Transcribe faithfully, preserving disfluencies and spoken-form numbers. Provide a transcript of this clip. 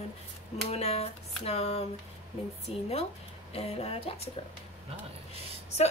Muna, Snom, Minccino, and uh, Toxicroak. Nice. So.